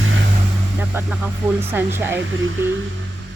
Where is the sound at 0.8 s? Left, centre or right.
Centre.